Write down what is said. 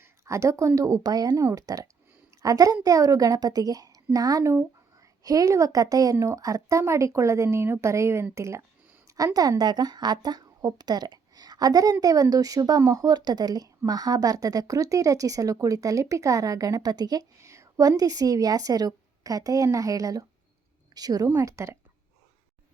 ಅದಕ್ಕೊಂದು ಉಪಾಯನ ಹುಡ್ತಾರೆ. ಅದರಂತೆ ಅವರು ಗಣಪತಿಗೆ, ನಾನು ಹೇಳುವ ಕಥೆಯನ್ನು ಅರ್ಥ ಮಾಡಿಕೊಳ್ಳದೆ ನೀನು ಬರೆಯುವಂತಿಲ್ಲ ಅಂತ ಅಂದಾಗ ಆತ ಒಪ್ತಾರೆ. ಅದರಂತೆ ಒಂದು ಶುಭ ಮುಹೂರ್ತದಲ್ಲಿ ಮಹಾಭಾರತದ ಕೃತಿ ರಚಿಸಲು ಕುಳಿತ ಲಿಪಿಕಾರ ಗಣಪತಿಗೆ ವಂದಿಸಿ ವ್ಯಾಸರು ಕಥೆಯನ್ನು ಹೇಳಲು ಶುರು ಮಾಡ್ತಾರೆ.